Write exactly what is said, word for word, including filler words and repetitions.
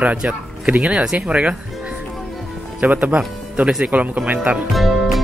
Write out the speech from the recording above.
Derajat. Kedinginan nggak sih mereka? Coba tebak, tulis di kolom komentar.